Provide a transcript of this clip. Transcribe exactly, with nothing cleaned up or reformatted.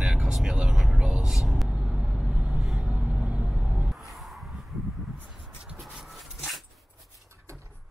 Now it cost me eleven hundred dollars.